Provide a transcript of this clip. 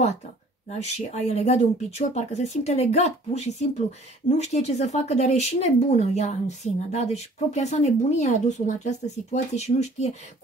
Da? Și e legat de un picior, parcă se simte legat, pur și simplu, nu știe ce să facă, dar e și nebună ea în sine, da? Deci propria sa nebunie a adus-o în această situație și nu știe.